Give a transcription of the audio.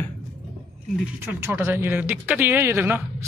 चलो छोटा सा ये देखो, दिक्कत ये है, ये देखना।